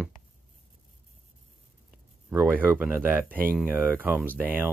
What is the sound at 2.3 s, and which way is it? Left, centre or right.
Speech, right.